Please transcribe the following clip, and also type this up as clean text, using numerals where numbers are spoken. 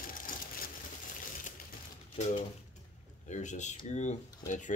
So there's a screw that's